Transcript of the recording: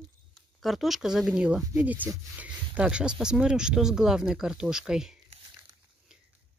Картошка загнила, видите? Так, сейчас посмотрим, что с главной картошкой.